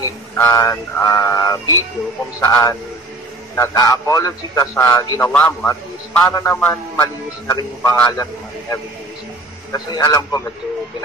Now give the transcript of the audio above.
An video kung saan nag-a-apology ka sa ginawa mo, at least para naman malinis na rin yung pangalan mo and everything. Kasi alam ko medyo.